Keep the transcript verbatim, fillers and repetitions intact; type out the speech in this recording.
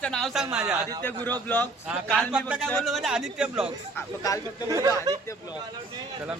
नाव सांग माझ्या. आदित्य गुरव ब्लॉग. काल फक्त काय बोललो म्हणजे आदित्य ब्लॉग. काल फक्त बोललो आदित्य ब्लॉग. चला.